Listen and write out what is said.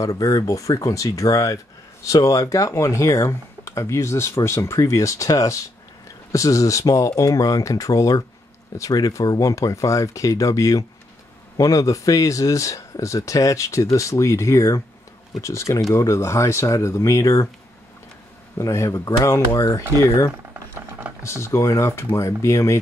A variable frequency drive. So I've got one here. I've used this for some previous tests. This is a small Omron controller. It's rated for 1.5 kW. One of the phases is attached to this lead here, which is going to go to the high side of the meter. Then I have a ground wire here. This is going off to my BMH.